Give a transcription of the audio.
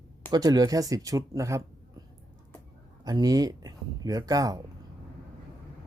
ก็จะเหลือแค่ 10 ชุดนะครับ อันนี้เหลือ 9